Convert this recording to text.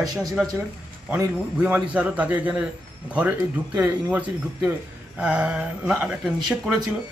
Vice chancellor ছিলেন অনিল ভুঁইমালি স্যারও তাকে এখানে ঘরে ঢুকতে, ইউনিভার্সিটি ঢুকতে না একটা নিষেধ করেছিল।